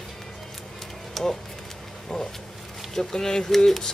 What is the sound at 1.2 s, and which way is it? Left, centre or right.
Speech, centre.